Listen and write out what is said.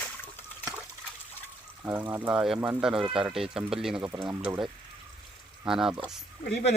അത് നല്ല എമണ്ടൻ ഒരു കരട്ടി, ചെമ്പല്ലി എന്നൊക്കെ പറയും നമ്മളിവിടെ, അനാബസ്.